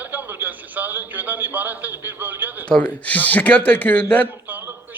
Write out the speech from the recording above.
Bölgesi sadece köyden ibaret değil, bir bölgedir. Tabii. Şikefte köyünden Muhtarlık.